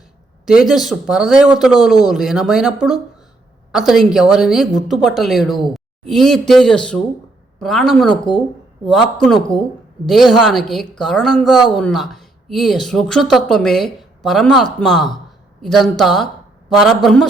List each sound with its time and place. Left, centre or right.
0.4 s a woman's voice: centre
8.3 s speech: centre
9.5 s speech: left
10.1 s a woman's voice: centre